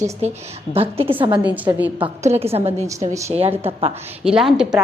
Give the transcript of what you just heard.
చేస్తే భక్తికి సంబంధించినవి, భక్తులకి సంబంధించినవి చేయాలి తప్ప ఇలాంటి.